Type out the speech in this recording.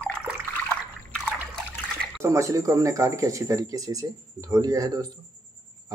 तो मछली को हमने काट के अच्छी तरीके से इसे धो लिया है दोस्तों।